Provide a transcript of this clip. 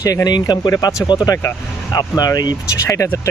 এখানে ইনকাম করে পাচ্ছে কত টাকা? আপনার এই 60,000 টাকা।